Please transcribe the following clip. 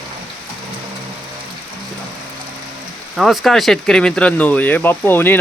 नमस्कार शेतकरी मित्रांनो, हे बापू अवनी.